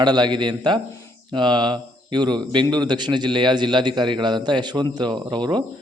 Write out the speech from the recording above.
ಮಾಡಲಾಗಿದೆ ಅಂತ ಇವರು ಬೆಂಗಳೂರು ದಕ್ಷಿಣ ಜಿಲ್ಲೆಯ ಜಿಲ್ಲಾಧಿಕಾರಿಗಳಾದಂಥ ಯಶವಂತ್ ರವರು.